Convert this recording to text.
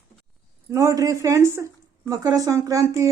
ನೋಡ್ರಿ ಫ್ರೆಂಡ್ಸ್, ಮಕರ ಸಂಕ್ರಾಂತಿ.